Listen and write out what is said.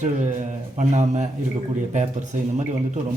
பண்ணாமல் இருக்கக்கூடிய பேப்பர்ஸு இந்த மாதிரி வந்துட்டு ரொம்ப.